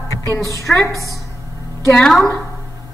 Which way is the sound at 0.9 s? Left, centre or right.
Right.